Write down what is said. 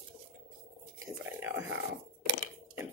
because I know how